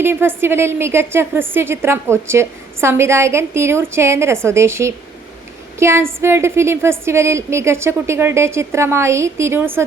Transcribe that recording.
Film ഫെസ്റ്റിവലിൽ മികച്ച ഹ്രസ്വചിത്രം ഒച്ച്. സംവിധായകൻ തിരൂർ ചേന്നര സ്വദേശി. Cannes world film ഫെസ്റ്റിവലിൽ മികച്ച കുട്ടികളുടെ ചിത്രമായി തിരൂർ.